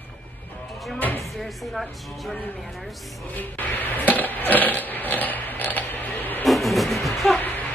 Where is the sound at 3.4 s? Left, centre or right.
Left.